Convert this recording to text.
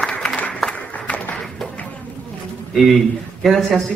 Y quédese así.